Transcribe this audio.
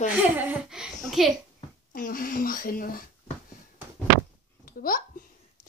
Okay. Mach hin. Drüber.